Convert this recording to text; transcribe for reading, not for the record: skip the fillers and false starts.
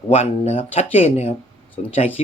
วันนะครับ ชัดเจนนะครับ สนใจคลิป